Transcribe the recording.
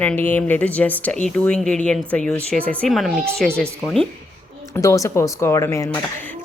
అండి, ఏం లేదు. జస్ట్ ఈ 2 ఇంగ్రీడియంట్స్ యూజ్ చేసేసి మనం మిక్స్ చేసేసుకొని దోశ పోసుకోవడమే అనమాట.